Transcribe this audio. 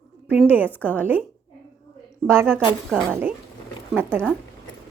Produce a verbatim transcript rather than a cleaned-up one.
పిండి వేసుకోవాలి. బాగా కలుపుకోవాలి మెత్తగా.